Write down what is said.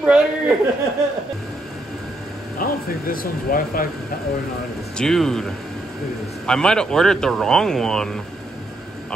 Brother. I don't think this one's Wi-Fi compatible. Or not. Dude, It is. I might have ordered the wrong one.